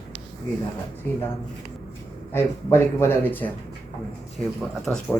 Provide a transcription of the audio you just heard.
Sige, lakad. Sige, lakad. Ay, balik ko pala ulit, sir. Sige po, atras po.